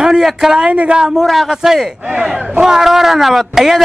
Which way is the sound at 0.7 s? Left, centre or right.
Right.